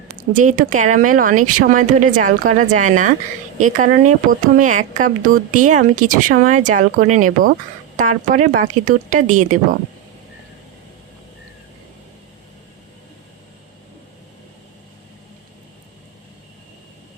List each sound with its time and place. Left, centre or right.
0.3 s speech: right